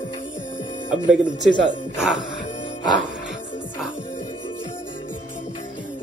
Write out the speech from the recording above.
I'm making them TikTok. Ah, ah, ah.